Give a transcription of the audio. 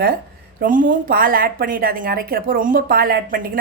ரொம்பவும் பால் ஆட் பண்ணிடாதீங்க. அரைக்கிறப்போ ரொம்ப பால் ஆட் பண்ணிட்டீங்கன்னா.